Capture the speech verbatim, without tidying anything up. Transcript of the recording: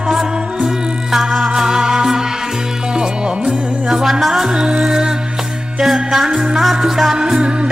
ขวัญตา ก็เมื่อวันนั้น เจอกันนัดกัน